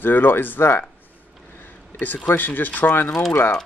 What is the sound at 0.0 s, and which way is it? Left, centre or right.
Speech, left.